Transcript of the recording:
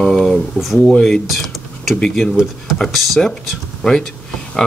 Void to begin with accept, right?